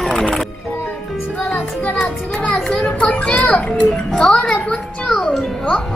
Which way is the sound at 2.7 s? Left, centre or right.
Left.